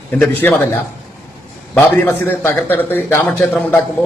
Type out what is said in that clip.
എന്റെ വിഷയം അതല്ല. ബാബരി മസ്ജിദ് തകർത്തെടുത്ത് രാമക്ഷേത്രം ഉണ്ടാക്കുമ്പോൾ.